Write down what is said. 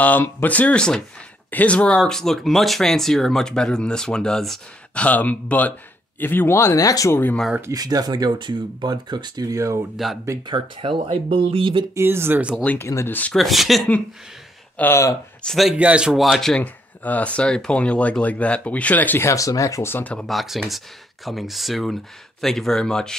But seriously, his remarks look much fancier and much better than this one does. But if you want an actual remark, you should definitely go to budcookstudio.bigcartel, I believe it is. There's a link in the description. So thank you guys for watching. Sorry pulling your leg like that, but we should actually have some actual Suntop unboxings coming soon. Thank you very much.